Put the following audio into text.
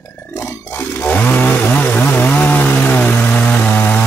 (no speech)